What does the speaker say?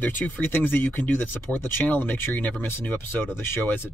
There are two free things that you can do that support the channel and make sure you never miss a new episode of the show as it